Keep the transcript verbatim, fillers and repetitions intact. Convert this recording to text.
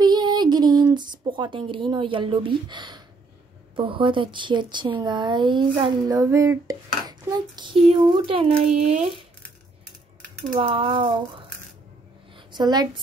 ये ग्रीन्स बहुत हैं, ग्रीन और येलो भी बहुत अच्छे अच्छे हैं guys. I love it, इतना क्यूट है ना ये, wow. So let's.